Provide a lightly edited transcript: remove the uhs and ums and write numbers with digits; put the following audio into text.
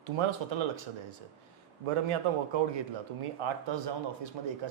तुम्हाला स्वतःला लक्ष द्यायचं आहे. बरं, मी आता वर्कआउट घेतला, तुम्ही 8 तास जाऊन ऑफिसमध्ये एका.